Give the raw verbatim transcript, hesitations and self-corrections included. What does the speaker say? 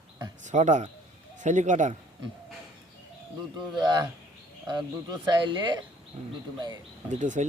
ছটা। ছেলে কটা? দুটো আহ, আহ, দুটো চাইলে দুটো মেয়ে। দুটো ছেলে।